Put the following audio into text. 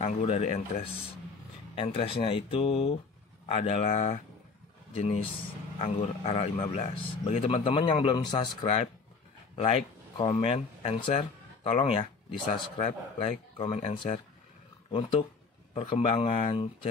Anggur dari Entres. Entresnya itu adalah jenis anggur Ara 15. Bagi teman-teman yang belum subscribe, like, comment, and share, tolong ya di subscribe, like, comment, and share untuk perkembangan.